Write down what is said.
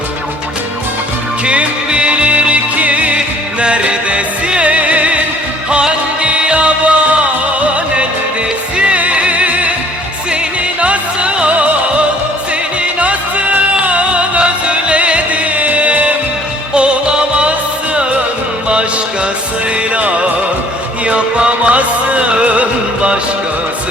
Kim bilir ki neredesin, hangi yaban eldesin? Seni nasıl, seni nasıl özledim. Olamazsın başkasıyla, yapamazsın başkasıyla.